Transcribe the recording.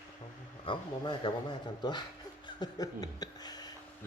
เอ้า บ่มาก็บ่มาซั่นตั๊ว